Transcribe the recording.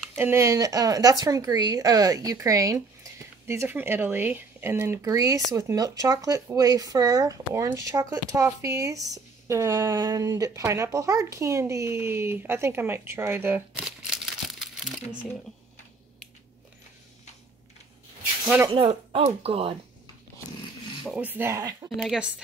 And then that's from Greece, Ukraine. These are from Italy. And then Greece with milk chocolate wafer, orange chocolate toffees, and pineapple hard candy. I think I might try the... Let me see. I don't know. Oh, God. What was that? And I guess